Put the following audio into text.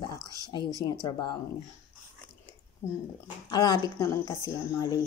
Ayusin yung trabaho niya. Arabic naman kasi yan, mga.